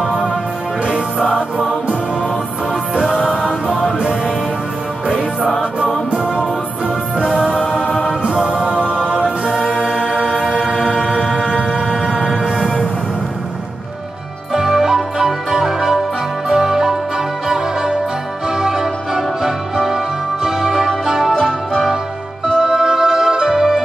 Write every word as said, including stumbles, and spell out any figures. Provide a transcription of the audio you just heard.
Kaip sako mūsų senoliai, kaip sako mūsų senoliai.